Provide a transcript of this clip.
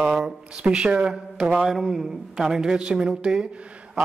Spíše trvá jenom, já nevím, 2, 3 minuty.